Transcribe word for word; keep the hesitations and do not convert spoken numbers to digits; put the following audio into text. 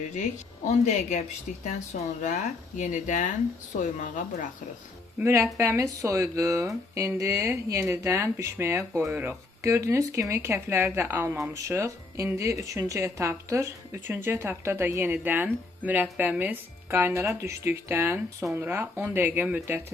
On dəqiqə pişdikdən sonra yenidən soyumağa buraxırıq. Mürəbbəmiz soyudu. İndi yenidən bişməyə qoyuruq. Gördüyünüz kimi kəfləri də almamışıq. İndi üçüncü etapdır. Üçüncü etapda da yenidən mürəbbəmiz qaynara düşdükdən sonra on dəqiqə müddətində.